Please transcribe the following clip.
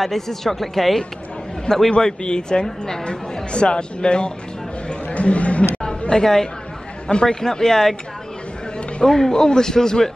This is chocolate cake that we won't be eating. No. Sadly. Not. Okay, I'm breaking up the egg. Oh, this feels weird.